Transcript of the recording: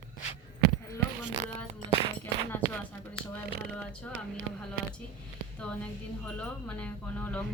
Hello বন্ধুরা, তোমরা সবাই কেমন আছো? আশা করি সবাই ভালো আছো, আমিও ভালো আছি। তো অনেক দিন হলো মানে কোনো লং